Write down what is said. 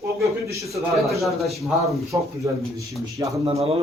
O gökün dişisi Getir kardeşim. kardeşim Harun, çok güzel bir dişiymiş. Yakından alalım.